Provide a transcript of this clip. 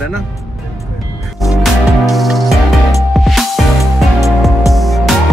है ना।